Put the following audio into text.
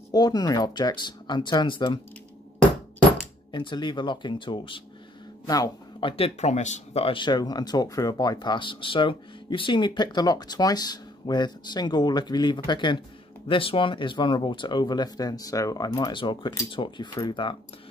Ordinary objects and turns them into lever locking tools. Now, I did promise that I'd show and talk through a bypass. So you see me pick the lock twice with single lever picking. This one is vulnerable to overlifting, so I might as well quickly talk you through that.